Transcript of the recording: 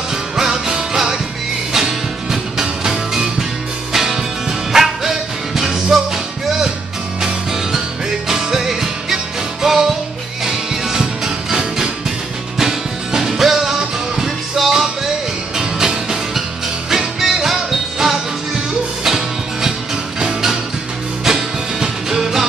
Surrounded by me. I make you so good, make you say, give me more, please. Well, I'm a ripsaw babe, rip me out of time too. Well,